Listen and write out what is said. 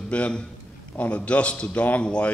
Been on a dusk to dawn light.